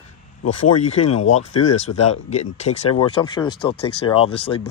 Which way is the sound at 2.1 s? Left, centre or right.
Left.